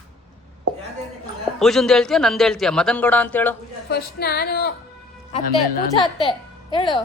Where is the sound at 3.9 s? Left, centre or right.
Left.